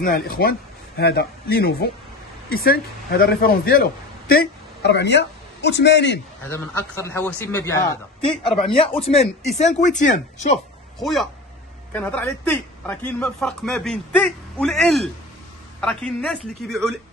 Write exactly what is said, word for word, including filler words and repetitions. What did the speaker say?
الاخوان، هذا Lenovo i خمسة، هذا ال référence ديالو T أربعمية وثمانين. هذا من أكثر الحواسيب مبيعا. هذا T أربعمية وثمانين i خمسة huitième. شوف خويا، كنهضر على T، راه كاين فرق ما بين T و L. راه كاين الناس اللي كيبيعوا.